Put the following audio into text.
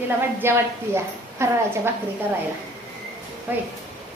तिला मज्जा वाटते या फराळाच्या भाकरी करायला. होय.